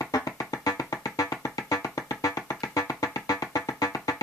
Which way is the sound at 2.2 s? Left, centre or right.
Left.